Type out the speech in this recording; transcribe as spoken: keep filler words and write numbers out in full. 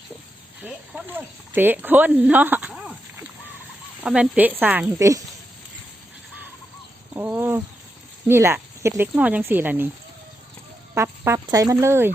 เตะคนด้วย เตะคนเนาะ เอาแม่นเตะสร้างติ โอ้ นี่แหละเฮ็ดเล็กน้อยจังสี่ล่ะนี่ ปับปับใส่มันเลย